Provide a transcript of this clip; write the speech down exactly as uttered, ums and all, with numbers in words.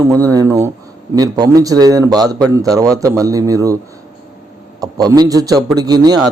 ముందు నేను మీరు పంపించలేదని బాధపడిన తర్వాత మళ్ళీ మీరు పంపించొచ్చేప్పటికీ.